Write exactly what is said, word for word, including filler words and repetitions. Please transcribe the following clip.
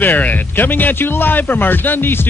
Barrett, coming at you live from our Dundee studio.